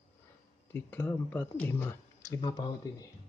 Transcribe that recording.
3, 4, 5, 5 baut ini.